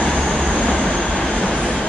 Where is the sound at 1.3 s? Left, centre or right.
Left.